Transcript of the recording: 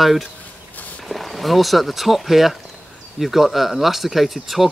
And also at the top here, you've got an elasticated tog.